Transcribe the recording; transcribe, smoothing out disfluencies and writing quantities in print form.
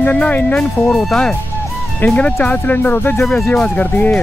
Engine ना inline 4 होता है, इनके ना 4 सिलेंडर होते हैं, जब ऐसी आवाज़ करती है।